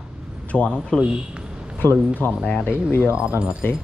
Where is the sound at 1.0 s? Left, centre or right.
Right.